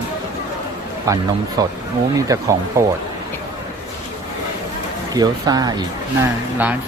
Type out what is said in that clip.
ปั่นนมสดโอ้มีแต่ของโปรด เกี๊ยวซ่าอีกหน้าร้าน